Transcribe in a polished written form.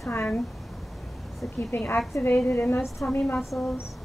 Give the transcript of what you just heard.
Time. So keeping activated in those tummy muscles.